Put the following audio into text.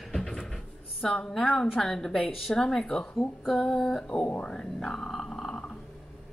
So now I'm trying to debate, should I make a hookah or nah?